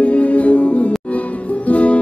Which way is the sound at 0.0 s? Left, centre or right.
Left.